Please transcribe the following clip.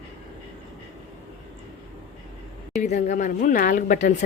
ఈ విధంగా మనము 4 బటన్స్.